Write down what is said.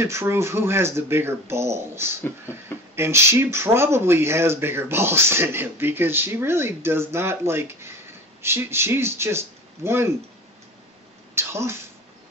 To prove who has the bigger balls. And she probably has bigger balls than him because she really does not like... She's just one tough